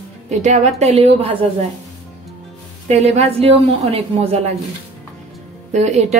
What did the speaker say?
এটা আবার তেলেও ভাজা যায়, তেলে ভাজলেও অনেক মজা লাগে। তো এটা।